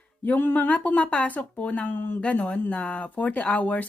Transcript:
Yung mga pumapasok po ng ganon na 40 hours.